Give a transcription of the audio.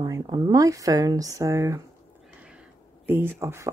On my phone, so these are for